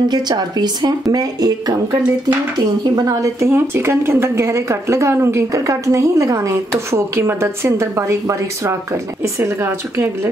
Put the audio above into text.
इनके 4 पीस हैं, मैं एक कम कर लेती हूँ, 3 ही बना लेते हैं। चिकन के अंदर गहरे कट लगा लूंगी। अगर कट नहीं लगाने तो फोक की मदद से अंदर बारीक बारीक सुराख कर लें। इसे लगा चुके हैं अगले।